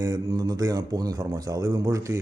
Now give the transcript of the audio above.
надає нам повну інформацію, але ви можете.